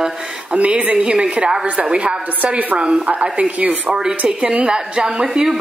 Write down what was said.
Amazing human cadavers that we have to study from. I think you've already taken that gem with you.